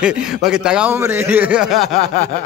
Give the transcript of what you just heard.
Para que te haga hombre.